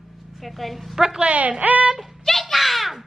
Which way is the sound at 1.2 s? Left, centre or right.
Right.